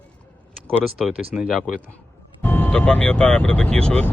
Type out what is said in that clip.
Користуйтесь, не дякуйте. Хто пам'ятає, при такій швидкості.